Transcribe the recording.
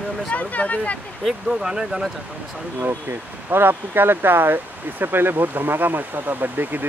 मैं शाहरुख भाई के एक दो गाने गाना चाहता हूँ मैं शाहरुख भाई। ओके, और आपको क्या लगता है, इससे पहले बहुत धमाका मचता था बर्थडे के दिन?